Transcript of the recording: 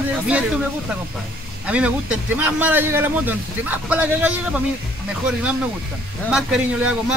A mí esto me gusta, compadre. A mí me gusta, entre más mala llega la moto, entre más para la cagada llega, para mí mejor y más me gusta. Más cariño le hago, más.